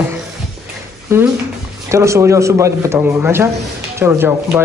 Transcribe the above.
चलो सो जाओ, सुबह बताऊंगा मैं। अच्छा चलो जाओ, बाय।